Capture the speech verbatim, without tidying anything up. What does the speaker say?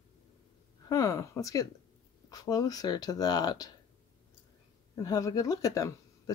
Huh, let's get closer to that and have a good look at them. The